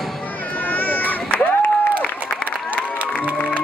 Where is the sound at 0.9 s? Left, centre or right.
Left.